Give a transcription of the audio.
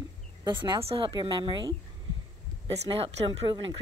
This may also help your memory. This may help to improve and increase.